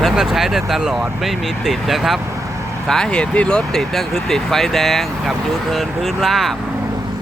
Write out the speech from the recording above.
แล้วก็ใช้ได้ตลอดไม่มีติดนะครับ สาเหตุที่รถติดก็คือติดไฟแดงกับยูเทิร์นพื้นราบ